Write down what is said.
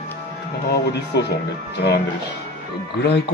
ターボディストーションめっちゃ並んでるし。グライコ。